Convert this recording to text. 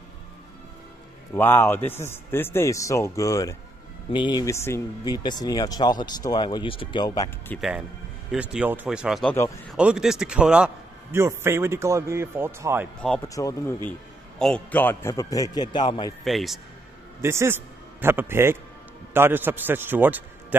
Wow, this day is so good. Me, we visiting our childhood store and we used to go back then. Here's the old Toys R Us logo. Oh, look at this, Dakota. Your favorite Nickelodeon movie of all time, Paw Patrol the movie. Oh God, Peppa Pig, get down my face. This is Peppa Pig, Dinosaur Upset George.